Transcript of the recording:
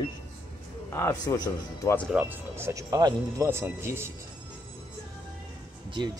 А, всего лишь 20 градусов, как сочу. А, не 20, а 10. 9.